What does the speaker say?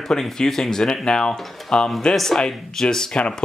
Putting a few things in it now. This I just kind of put.